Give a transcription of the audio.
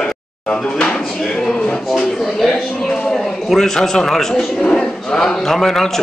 何でもできるもんね。これ最初は何でしょう。名前なんちゅう。